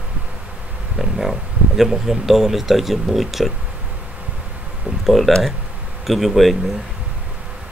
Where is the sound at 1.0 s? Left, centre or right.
Centre.